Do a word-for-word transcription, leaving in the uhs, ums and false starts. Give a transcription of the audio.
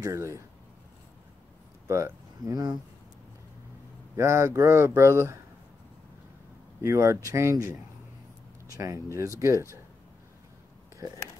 But, you know, you gotta grow, brother. You are changing. Change is good. Okay.